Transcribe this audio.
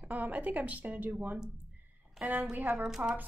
I think I'm just gonna do one. And then we have our pops.